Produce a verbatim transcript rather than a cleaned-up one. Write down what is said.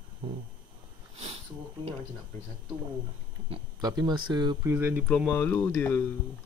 Hmm. So aku ingat macam nak print satu. Tapi masa present diploma dulu dia.